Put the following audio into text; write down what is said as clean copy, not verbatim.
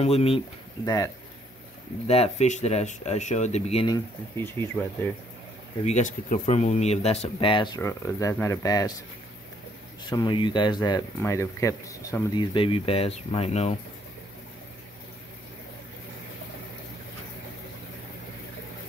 With me that fish that I showed at the beginning, he's right there. If you guys could confirm with me if that's a bass or if that's not a bass. Some of you guys that might have kept some of these baby bass might know.